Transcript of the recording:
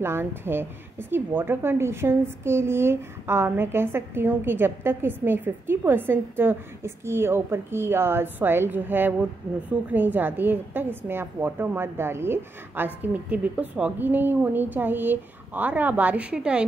Plant है। इसकी water conditions के लिए मैं कह सकती हूँ कि जब तक इसमें 50% इसकी ऊपर की सॉइल जो है वो सूख नहीं जाती है, जब तक इसमें आप वाटर मत डालिए। इसकी मिट्टी बिल्कुल सौगी नहीं होनी चाहिए और बारिश के टाइम।